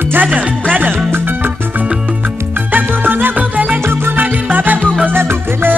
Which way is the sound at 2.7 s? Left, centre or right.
Right.